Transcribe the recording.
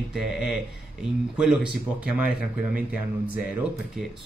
È in quello che si può chiamare tranquillamente anno zero, perché